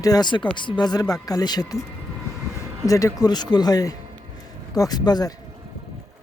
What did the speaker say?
এটা হচ্ছে কক্সবাজার বাঁকখালী সেতু, যেটা খুরুশকুল হয়ে কক্সবাজার।